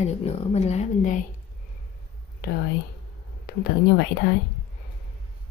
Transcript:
Được nửa bên lá bên đây. Rồi, tương tự như vậy thôi.